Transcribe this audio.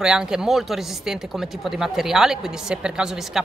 È anche molto resistente come tipo di materiale, quindi se per caso vi scappa